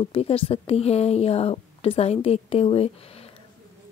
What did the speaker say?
भी कर सकती हैं या डिज़ाइन देखते हुए।